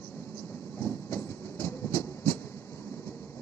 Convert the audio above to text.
(no speech)